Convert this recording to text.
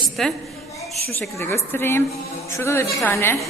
İşte şu şekilde göstereyim. Şurada da bir tane.